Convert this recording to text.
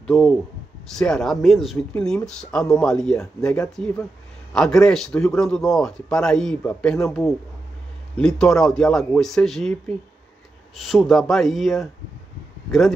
Do Ceará, menos 20 milímetros, anomalia negativa. Agreste do Rio Grande do Norte, Paraíba, Pernambuco, litoral de Alagoas, Sergipe, sul da Bahia, grande